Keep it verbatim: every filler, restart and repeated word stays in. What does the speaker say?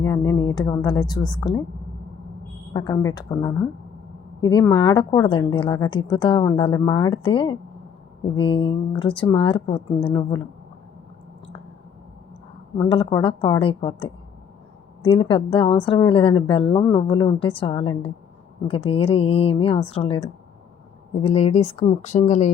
అన్నీ నీట్గా ఉందా లేదా చూసుకుని పక్కన పెట్టుకున్నాను. ఇది మాడకూడదండి, ఇలాగ తిప్పుతూ ఉండాలి. మాడితే ఇవి రుచి మారిపోతుంది, నువ్వులు ఉండలు కూడా పాడైపోతాయి. దీని పెద్ద అవసరమే లేదండి, బెల్లం నువ్వులు ఉంటే చాలండి, ఇంకా వేరే ఏమీ అవసరం లేదు. ఇది లేడీస్కి ముఖ్యంగా.